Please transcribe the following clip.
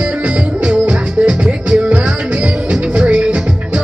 Him in, you have to kick him out again. Three.